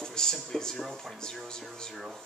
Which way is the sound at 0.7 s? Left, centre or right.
Centre.